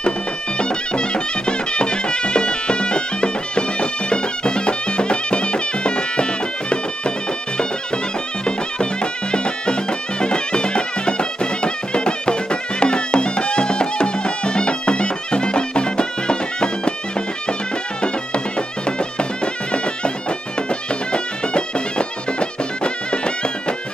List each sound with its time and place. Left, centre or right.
0.6 s music: left
8.5 s music: left
18.9 s bagpipes: left
20.9 s music: left